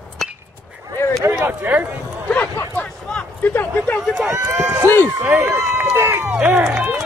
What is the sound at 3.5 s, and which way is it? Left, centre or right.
Speech, left.